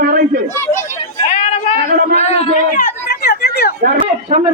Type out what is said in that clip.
হারাইছে। টাকাটা মারা গেছে। সামনে।